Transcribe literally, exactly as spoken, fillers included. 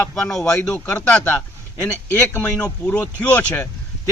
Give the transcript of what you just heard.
આપવાનો વાયદો કરતા હતા, એને એક મહિનો પૂરો થયો છે.